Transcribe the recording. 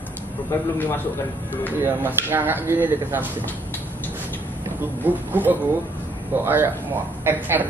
Rupanya belum dimasukkan. Belum. Iya, mas ngangak gini di ke samping. Gugup aku kok kayak mau MR.